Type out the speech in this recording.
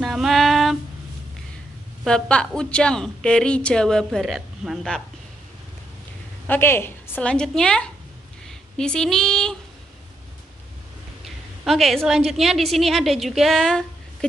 Nama Bapak Ujang dari Jawa Barat. Mantap. Oke, selanjutnya di sini. Oke, selanjutnya di sini ada juga.